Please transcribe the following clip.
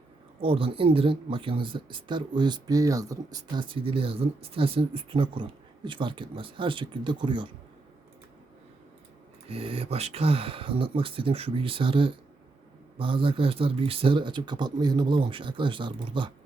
Oradan indirin makinenize. İster USB'ye yazdırın, ister CD'ye yazdırın, isterseniz üstüne kurun. Hiç fark etmez. Her şekilde kuruyor. Başka anlatmak istediğim şu bilgisayarı, bazı arkadaşlar bilgisayarı açıp kapatma yerini bulamamış. Arkadaşlar, burada.